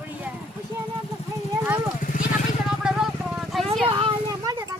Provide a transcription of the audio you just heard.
પછી એને આપણે ખાઈ લે. એના પૈસાનો આપણે રોલ કરવાનો થાય છે. હા, લે.